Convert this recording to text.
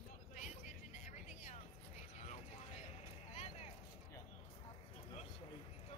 Paying attention to everything else. Pay attention to the trail. Yeah.